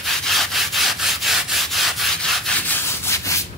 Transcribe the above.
(no speech)